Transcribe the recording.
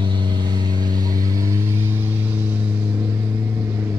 (no speech)